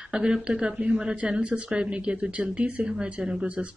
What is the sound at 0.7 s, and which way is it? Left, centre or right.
A man's voice, right.